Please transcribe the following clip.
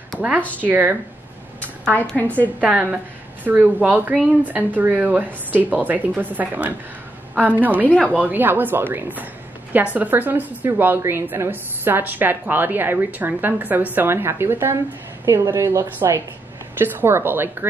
Last year, I printed them through Walgreens and through Staples, I think was the second one. No, maybe not Walgreens. Yeah, it was Walgreens. Yeah, so the first one was through Walgreens and it was such bad quality. I returned them because I was so unhappy with them. They literally looked like just horrible, like